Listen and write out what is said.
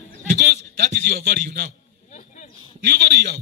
Because that is your value now. Niyo value yawe.